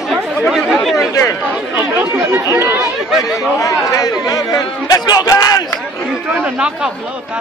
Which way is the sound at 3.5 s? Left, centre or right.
Left.